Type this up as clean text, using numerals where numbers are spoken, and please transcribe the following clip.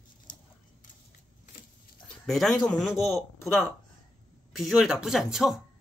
매장에서 먹는 거보다 비주얼이 나쁘지 않죠?